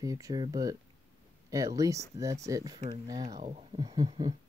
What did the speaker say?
Future, but at least that's it for now.